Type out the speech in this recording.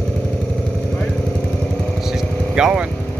She's going.